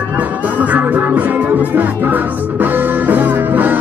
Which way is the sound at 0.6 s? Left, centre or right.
Right.